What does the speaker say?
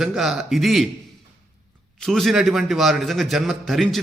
నిజంగా ఇది చూసినటువంటి వారు నిజంగా జన్మ తరించి.